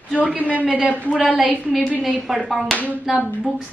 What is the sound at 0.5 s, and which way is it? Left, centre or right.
Speech, right.